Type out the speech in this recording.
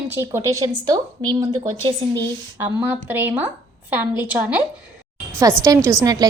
మంచి కొటేషన్స్తో మీ ముందుకు వచ్చేసింది అమ్మ ప్రేమ family channel. First time చూసినట్లయితే.